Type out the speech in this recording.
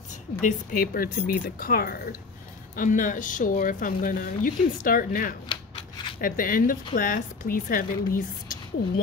This paper to be the card. I'm not sure if I'm gonna, you can start now. At the end of class, please have at least one.